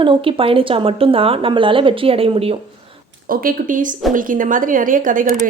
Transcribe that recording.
நோக்கி பயணித்தா மட்டும்தான் நம்மளால் வெற்றி அடைய முடியும். ஓகே குட்டீஸ், உங்களுக்கு இந்த மாதிரி நிறைய கதைகள்.